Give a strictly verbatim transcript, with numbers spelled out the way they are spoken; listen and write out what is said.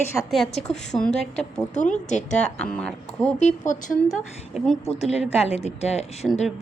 সাথে আছে খুব সুন্দর একটা পুতুল, যেটা আমার খুবই পছন্দ, এবং পুতুলের গালে দুটা সুন্দর।